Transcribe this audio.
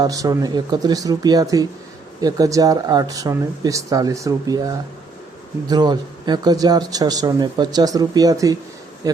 431 રૂપિયાથી 1845 રૂપિયા. ધ્રોલ 1650 રૂપિયાથી.